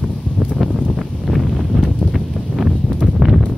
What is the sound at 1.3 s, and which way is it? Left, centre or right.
Wind noise, centre.